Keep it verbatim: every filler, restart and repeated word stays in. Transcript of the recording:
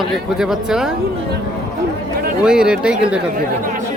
খুঁজে পাচ্ছে না, ওই রেটেই কিন্তু এটা দিবে।